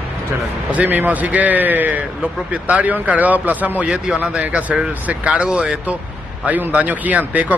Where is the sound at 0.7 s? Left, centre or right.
Right.